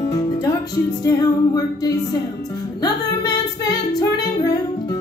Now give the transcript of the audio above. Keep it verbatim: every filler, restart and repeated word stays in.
The dark shoots down, workday sounds, another man spent turning round.